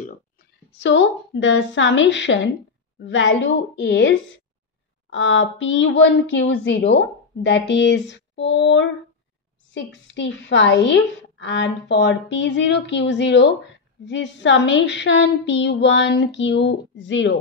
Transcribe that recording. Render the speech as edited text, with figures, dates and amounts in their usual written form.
So the summation value is P1 Q0, that is 465, and for P0 Q0 this summation P1 Q0.